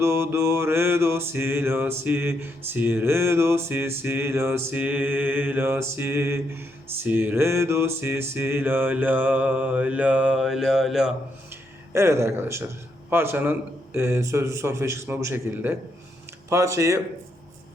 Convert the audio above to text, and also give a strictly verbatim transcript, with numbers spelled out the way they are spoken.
Do, do, re, do, si, la, si, si, re, do, si, si, la, si, la, si, si, re, do, si, si, la, la, la, la, la. Evet arkadaşlar, parçanın e, sözlü solfej kısmı bu şekilde. Parçayı